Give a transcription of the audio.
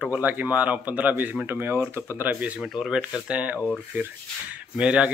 बोला कि मैं आ रहा हूँ 15-20 मिनट में और, तो 15-20 मिनट और वेट करते हैं। और फिर मेरे आगे।